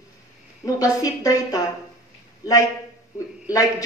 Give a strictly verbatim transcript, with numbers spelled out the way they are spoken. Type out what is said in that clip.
No basit dayta, like like.